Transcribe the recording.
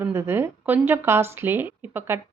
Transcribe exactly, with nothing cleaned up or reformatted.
இருந்தது. கொஞ்சம் காஸ்ட்லி. இப்போ கட்.